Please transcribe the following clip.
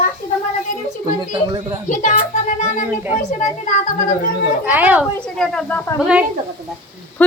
अक्षता मला त्या दिवशी म्हणते, तुम्ही चांगलेच राहा. इथं असताना नानांनी पैसे नाही दिले, आता मला दरवेळेस काय हो? पैसे देतात जाताना. बघाय.